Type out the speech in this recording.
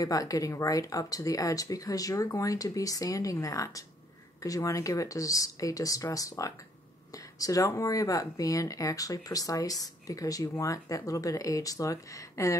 About getting right up to the edge because you're going to be sanding that because you want to give it a distressed look. So don't worry about being actually precise because you want that little bit of age look. And